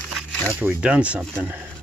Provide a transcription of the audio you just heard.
After we've done something,